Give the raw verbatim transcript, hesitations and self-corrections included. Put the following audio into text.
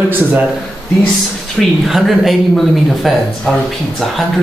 Works is that these three hundred eighty millimeter fans are repeats, a hundred.